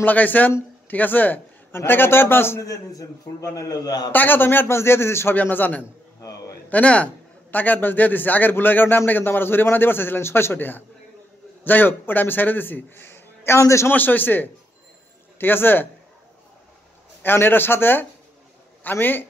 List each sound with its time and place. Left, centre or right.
0.0 s a man's voice: left
2.6 s a man's voice: left
4.1 s a man's voice: left
13.9 s a man's voice: left
17.2 s a man's voice: left